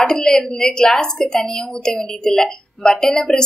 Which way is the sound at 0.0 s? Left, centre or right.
Centre.